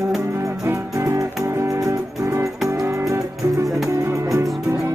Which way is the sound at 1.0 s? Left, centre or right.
Right.